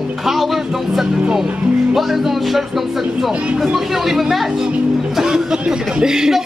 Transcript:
Collars don't set the tone. Buttons on shirts don't set the tone. Because look, he don't even match.